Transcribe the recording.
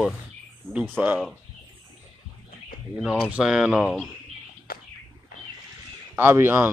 Do foul. You know what I'm saying? I'll be honest.